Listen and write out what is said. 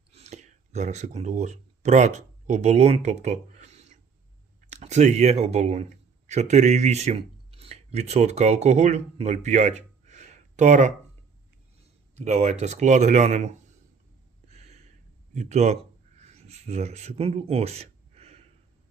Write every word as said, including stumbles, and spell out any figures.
Зараз, секунду, ось. ПрАТ Оболонь, тобто це є Оболонь. чотири і вісім відсотка алкоголю, нуль п'ять тара. Давайте склад глянемо. І так, зараз, секунду, ось.